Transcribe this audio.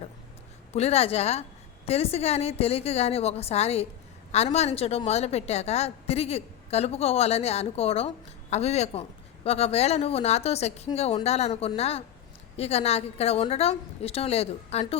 పులిరాజా, తెలిసి గాని తెలియక గాని ఒకసారి అనుమానించడం మొదలుపెట్టాక తిరిగి కలుపుకోవాలని అనుకోవడం అవివేకం. ఒకవేళ నువ్వు నాతో సఖ్యంగా ఉండాలనుకున్నా ఇక నాకిక్కడ ఉండడం ఇష్టం లేదు అంటూ.